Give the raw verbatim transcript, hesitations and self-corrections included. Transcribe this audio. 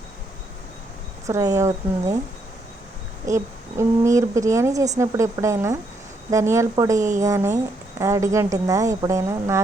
Fry అవుతుంది. మీరు బిర్యానీ చేసినప్పుడు ఎప్పుడైనా ధనియాల పొడి వేయగానే అడుగంటిందా ఎప్పుడైనా? నాకు.